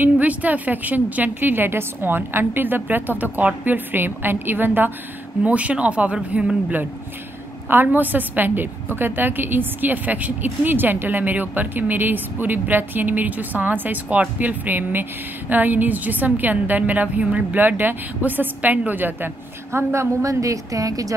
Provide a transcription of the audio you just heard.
In which the affection gently led us on until the breath of the corporeal frame and even the motion of our human blood almost suspended. वो कहता है कि इसकी affection इतनी gentle है मेरे ऊपर कि मेरे इस पूरी ब्रेथ, यानी मेरी जो सांस है इस कॉर्पोरियल फ्रेम में, यानी इस जिस्म के अंदर मेरा ह्यूमन ब्लड है वो सस्पेंड हो जाता है। हम अमूमन देखते हैं कि जब